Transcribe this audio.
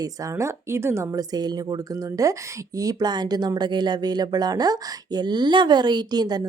ആണ്. ഇത് നമ്മൾ സെയിലിന് കൊടുക്കുന്നുണ്ട്. ഈ പ്ലാന്റ് നമ്മുടെ കയ്യിൽ അവൈലബിൾ ആണ്. എല്ലാ വെറൈറ്റിയും തന്നെ.